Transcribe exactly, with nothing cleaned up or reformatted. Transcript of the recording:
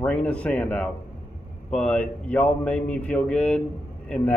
Grain of sand out. But y'all made me feel good, and that.